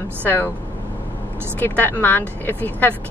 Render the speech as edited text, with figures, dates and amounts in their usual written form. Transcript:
So just keep that in mind if you have